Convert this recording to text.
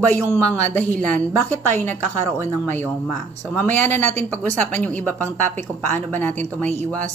Ba yung mga dahilan bakit tayo nagkakaroon ng myoma? So, mamaya na natin pag-usapan yung iba pang topic kung paano ba natin ito maiiwasan.